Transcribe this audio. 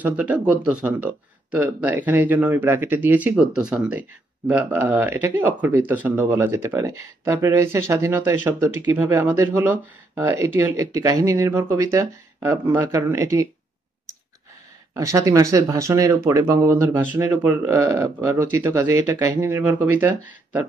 ছন্দটা গদ্য ছন্দ। তো এখানে এই জন্য আমি ব্র্যাকেটে দিয়েছি গদ্য ছন্দে, বা এটাকে অক্ষরবৃত্ত ছন্দ বলা যেতে পারে। তারপরে রয়েছে স্বাধীনতা এই শব্দটি কিভাবে আমাদের হলো। এটি হল একটি কাহিনী নির্ভর কবিতা, কারণ এটি 7ই মার্চের ভাষণের উপরে, বঙ্গবন্ধুর ভাষণের উপর রচিত কাজে এটা কাহিনী নির্ভর কবিতা। তারপর।